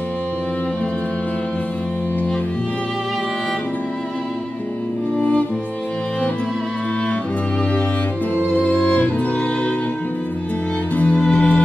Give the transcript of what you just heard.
(no speech)